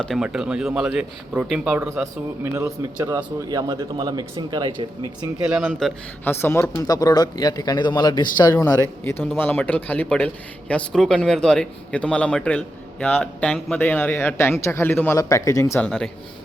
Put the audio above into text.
ते मटेरियल म्हणजे तुम्हाला जे प्रोटीन पावडर्स असू, मिनरल्स मिक्सचर असू, यामध्ये तुम्हाला मिक्सिंग करायचे आहेत. मिक्सिंग केल्यानंतर हा समोर तुमचा प्रोडक्ट या ठिकाणी तुम्हाला डिस्चार्ज होणार आहे. इथून तुम्हाला मटेरियल खाली पडेल. ह्या स्क्रू कन्व्हेअरद्वारे हे तुम्हाला मटेरियल ह्या टँकमध्ये येणार आहे. ह्या टँकच्या खाली तुम्हाला पॅकेजिंग चालणार आहे.